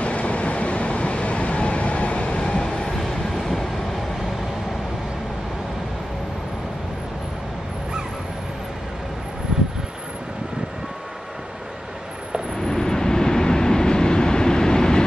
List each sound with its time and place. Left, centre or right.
0.0 s train: left
2.4 s train: left
3.0 s train: centre
12.5 s train: centre